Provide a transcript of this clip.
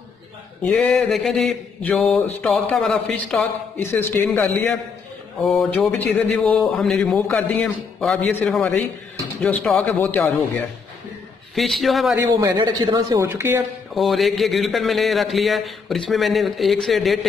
ये देखें जी, जो स्टॉक था हमारा फिश स्टॉक, इसे स्टेन कर लिया और जो भी चीज़ें थी वो हमने रिमूव कर दी हैं और अब ये सिर्फ हमारी जो स्टॉक है वो तैयार हो गया है। फिश जो है हमारी वो मैरिनेट अच्छी तरह से हो चुकी है और एक ये ग्रिल पैन मैंने रख लिया है और इसमें मैंने 1 से 1.5।